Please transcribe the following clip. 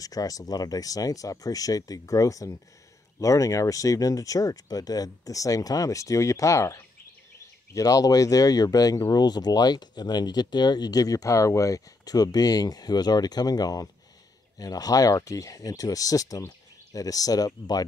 Christ of Latter-day Saints. I appreciate the growth and learning I received in the church, but at the same time, they steal your power. You get all the way there, you're obeying the rules of light, and then you get there, you give your power away to a being who has already come and gone, and a hierarchy into a system that is set up by